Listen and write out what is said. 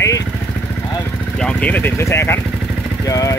Dọn chuyển về tìm sửa xe Khánh. Giờ.